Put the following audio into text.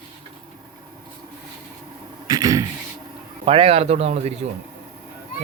പഴയ കാലത്തോട്ട് നമ്മൾ തിരിച്ചു പോന്നു.